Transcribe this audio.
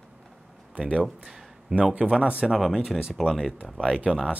Entendeu? Não que eu vá nascer novamente nesse planeta. Vai que eu nasço.